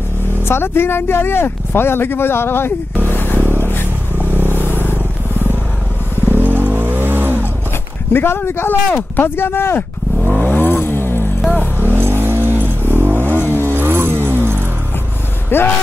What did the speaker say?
साले 390 आ रही है भाई, अलग ही मजा आ रहा है भाई। निकालो निकालो, फंस गया मैं।